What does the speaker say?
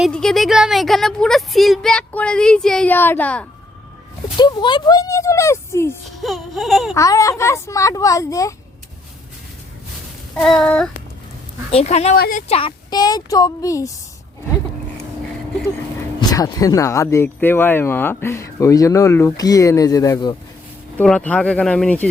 এদিকে দেখলাম এখানে পুরো সিল প্যাক করে দিয়েছে এই জায়গাটা। তুই বই ফই নিয়ে চলে এসেছিস। আর একটা স্মার্ট ওয়াচ দে। এখানে বাজে 4:24। যাতে না দেখতে পায় মা, ওই জন্য লুকিয়ে এনেছে। দেখো, তোরা থাক এখানে, আমি নিচে।